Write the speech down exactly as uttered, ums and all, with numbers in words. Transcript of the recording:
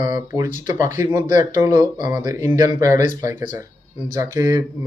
পরিচিত পাখির মধ্যে একটা হলো আমাদের Indian paradise flycatcher, যাকে।